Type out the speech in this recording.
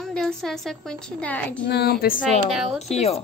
Não deu só essa quantidade. Não, né? Pessoal. Vai dar outros. Aqui, ó.